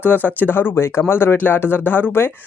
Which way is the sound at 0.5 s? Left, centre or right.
Left.